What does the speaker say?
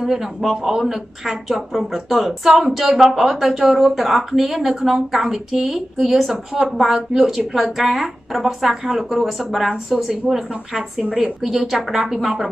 រាបនិងបងប្អូននៅខេត្តជាប់ព្រំប្រទល់សូមអញ្ជើញបងប្អូនទៅចូលរួមទាំងអស់គ្នានៅក្នុងកម្មវិធីគឺយើងសម្ពោធបើកលក់ជាផ្លូវការរបស់សាខាលោកគ្រូឱសថបុរាណស៊ូសេងហួរនៅក្នុងខេត្តសៀមរាបគឺយើងចាប់ផ្ដើមពីម៉ោង។